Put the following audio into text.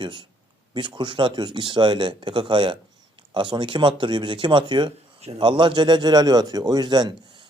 Biz kurşun atıyoruz İsrail'e, PKK'ya. Aslında onu kim attırıyor bize? Kim atıyor? Allah Celle Celaluhu atıyor. O yüzden.